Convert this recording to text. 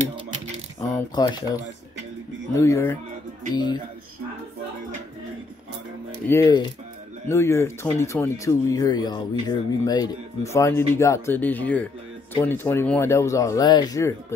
Car show. New Year Eve. Yeah. New Year 2022. We here, y'all. We here. We made it. We finally got to this year. 2021. That was our last year. But